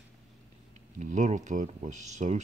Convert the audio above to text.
Littlefoot was so